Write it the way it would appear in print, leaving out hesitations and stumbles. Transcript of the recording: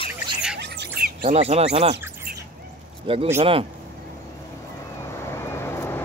Sana, sana, sana. Jagung sana.